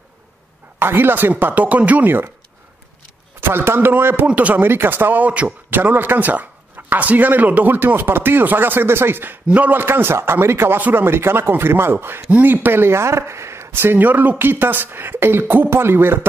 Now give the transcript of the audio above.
Águilas empató con Junior. Faltando 9 puntos, América estaba a 8. Ya no lo alcanza. Así gane los dos últimos partidos, haga 6 de 6. No lo alcanza. América va a Suramericana confirmado. Ni pelear, señor Luquitas, el cupo a Libertadores.